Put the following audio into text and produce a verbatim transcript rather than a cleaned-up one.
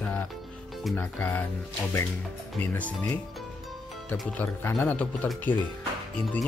Gunakan obeng minus ini, kita putar ke kanan atau putar ke kiri. Intinya.